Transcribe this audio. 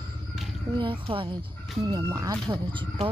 Kuj yog qhov me nyuam mos ab dhau tsis paub.